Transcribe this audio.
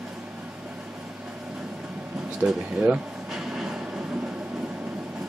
Just over here.